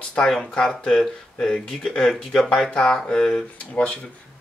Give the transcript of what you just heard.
Odstają karty Gigabyte'a, właściwie.